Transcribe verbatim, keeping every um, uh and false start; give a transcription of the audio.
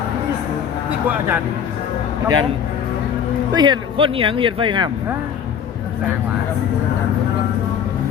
นี่กว่าอาจารย์ อาจารย์ ก็เห็นคนอีหยังเห็นไฟงาม สร้างว่า